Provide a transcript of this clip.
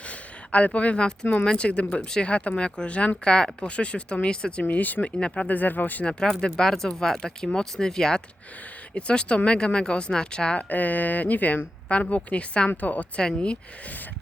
Ale powiem Wam, w tym momencie, gdy przyjechała ta moja koleżanka, poszliśmy w to miejsce, gdzie mieliśmy i naprawdę zerwał się naprawdę bardzo taki mocny wiatr. I coś to mega, mega oznacza. Nie wiem, Pan Bóg niech sam to oceni.